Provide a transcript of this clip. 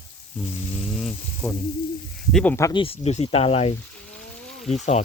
ทุกคน นี่ผมพักที่ดุสิตาลัย รีสอร์ท